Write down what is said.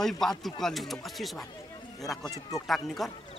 सही बात तू कहली। चुप, अस्थिर से बात, एकरा कछु टोक टाक नहीं कर।